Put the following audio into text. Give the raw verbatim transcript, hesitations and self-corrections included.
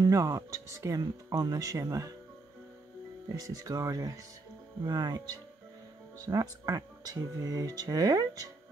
Not skimp on the shimmer. This is gorgeous. Right, so that's activated.